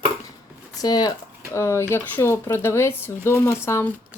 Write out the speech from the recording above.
Це якщо продавець вдома сам.